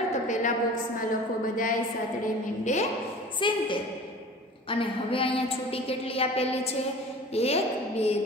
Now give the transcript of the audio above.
તો પહેલા બોક્સમાં લખો બધાય સાતડે મીંડે 70. અને હવે અહીંયા છૂટી કેટલી આપેલી છે? 1, 2.